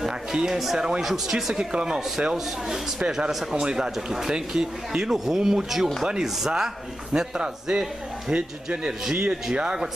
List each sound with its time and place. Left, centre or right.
0.0 s a man's voice: centre